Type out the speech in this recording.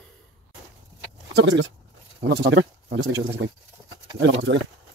So basically just I'm some sandpaper and just make sure this is nice and clean. I don't have to.